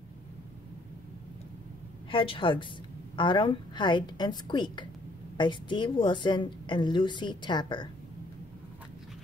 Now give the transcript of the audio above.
Hedgehogs, Autumn Hide and Squeak by Steve Wilson and Lucy Tapper.